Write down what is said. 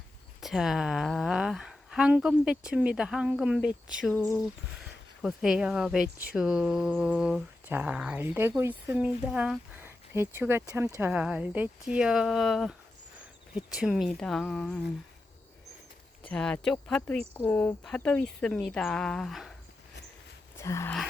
자, 황금배추입니다. 황금배추. 보세요. 배추 잘 되고 있습니다. 배추가 참 잘 됐지요. 배추입니다. 자, 쪽파도 있고 파도 있습니다. 자.